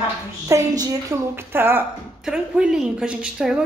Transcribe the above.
Tem dia que o Luke tá tranquilinho, que a gente tá.